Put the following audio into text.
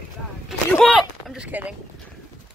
I'm just kidding.